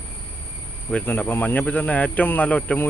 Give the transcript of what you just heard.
വരുന്നുണ്ട്. അപ്പോൾ മഞ്ഞപ്പിത്തത്തിന് ഏറ്റവും നല്ല ഒറ്റമൂലി.